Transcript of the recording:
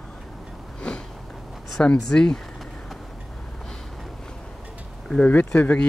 Samedi, le 8 février.